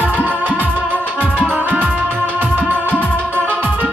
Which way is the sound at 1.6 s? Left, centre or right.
Right.